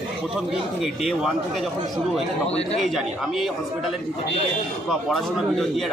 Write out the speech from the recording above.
প্রথম দিন থেকে, ডে ওয়ান থেকে যখন শুরু হয়েছে তখন থেকেই জানি। আমি এই হসপিটালের ভিতর থেকে বা পড়াশোনার ভিতর দিয়ে।